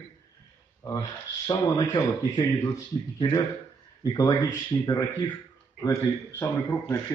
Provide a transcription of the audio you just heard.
С самого начала, в течение 25 лет, экологический императив в этой самой крупной